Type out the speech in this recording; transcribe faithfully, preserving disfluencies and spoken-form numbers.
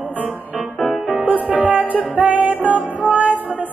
Who's prepared to pay the price for this?